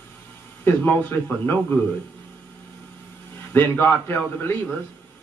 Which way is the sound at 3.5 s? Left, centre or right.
Left.